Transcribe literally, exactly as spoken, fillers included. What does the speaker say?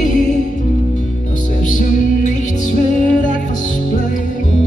Doch selbst im Nichts wird etwas bleiben.